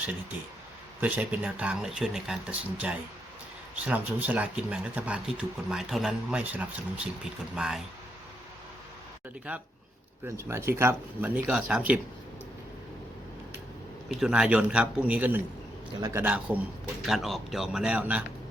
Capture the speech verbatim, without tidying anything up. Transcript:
สถิติ เพื่อใช้เป็นแนวทางและช่วยในการตัดสินใจ สนับสนุนสลากกินแบ่งรัฐบาลที่ถูกกฎหมายเท่านั้นไม่สนับสนุนสิ่งผิดกฎหมาย สวัสดีครับ เพื่อนสมาชิกครับ วันนี้ก็ สามสิบ มิถุนายนครับพรุ่งนี้ก็หนึ่งกรกฎาคมผลการออกจะออกมาแล้วนะ